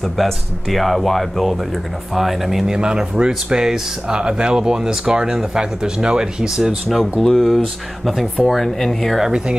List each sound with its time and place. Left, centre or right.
0.2 s speech: centre
2.7 s speech: centre
6.9 s speech: centre